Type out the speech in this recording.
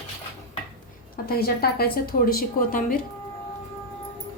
आता ह्याच्यात टाकायचं थोडीशी कोथिंबीर.